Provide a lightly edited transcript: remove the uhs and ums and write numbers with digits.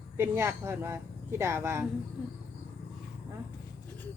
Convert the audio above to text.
เป็นยักษ์เพิ่นว่าธิดาว่า